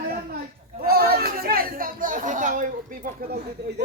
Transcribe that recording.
বিপক্ষ দল।